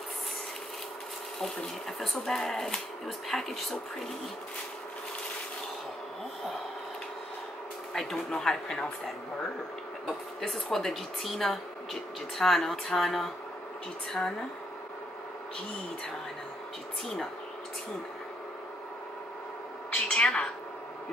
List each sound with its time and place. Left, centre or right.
1.4 s speech: centre
7.9 s speech: centre
17.0 s speech: centre
19.9 s a sound: centre